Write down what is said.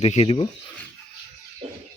দেখিয়ে দিব।